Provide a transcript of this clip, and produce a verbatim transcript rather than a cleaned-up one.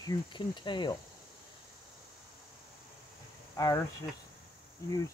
You can tell. Ours is used.